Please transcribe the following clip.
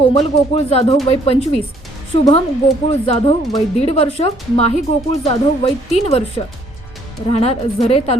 कोमल गोकुळ जाधव वय 25, शुभम गोकुळ जाधव वय 1.5 वर्ष, माही गोकुळ जाधव वय 3 वर्ष, राहणार झरे.